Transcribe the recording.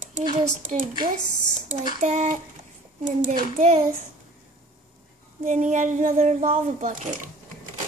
He just did this, like that, and then did this. Then he had another lava bucket.